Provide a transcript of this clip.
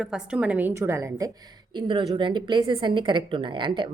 First మనం ఏం చూడాలంటే ఇందులో చూడండి ప్లేసెస్ అన్నీ కరెక్ట్ ఉన్నాయి. అంటే.